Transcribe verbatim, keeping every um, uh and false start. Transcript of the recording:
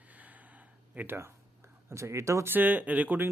এটা। আচ্ছা, এটা হচ্ছে রেকর্ডিং।